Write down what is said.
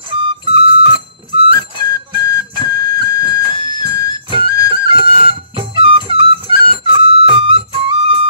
(no speech)